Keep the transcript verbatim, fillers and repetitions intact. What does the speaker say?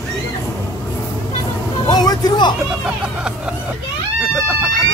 어, 왜 뒤로 와?